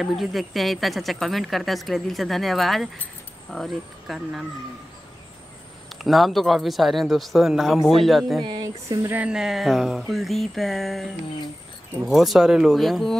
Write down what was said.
Video देखते हैं, इतना अच्छा अच्छा कमेंट करते हैं, उसके लिए दिल से धन्यवाद। और एक का नाम है, नाम तो काफ़ी सारे हैं दोस्तों, नाम भूल जाते हैं। एक सिमरन है, हाँ। कुलदीप है, बहुत सारे लोग हैं।